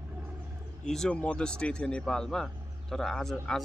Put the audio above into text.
हिजो mother's day थियो नेपालमा, तर आज।